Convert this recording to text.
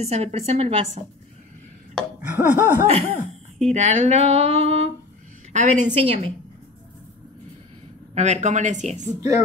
A ver, préstame el vaso. Míralo. A ver, enséñame. A ver, ¿cómo le hacías?